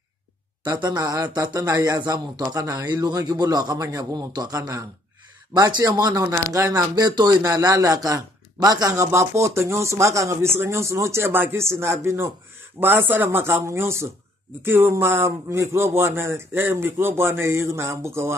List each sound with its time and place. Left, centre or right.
0.9 s a man's voice: right
2.4 s a man's voice: right
5.7 s speech: right
6.2 s a man's voice: right
7.1 s speech: right
7.4 s a man's voice: right
8.9 s a man's voice: right